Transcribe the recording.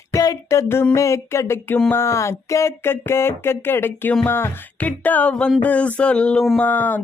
கேட்டதுமே கிடைக்குமா, கேட்க கேட்க கிடைக்குமா, கிட்ட வந்து சொல்லுமா.